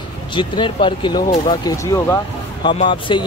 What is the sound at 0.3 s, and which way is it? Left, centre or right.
Speech, centre.